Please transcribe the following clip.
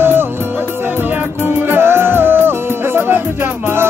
Pode ser minha cura, é saudade de amar.